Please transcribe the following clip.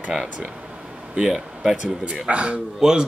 Content. But yeah, back to the video. What's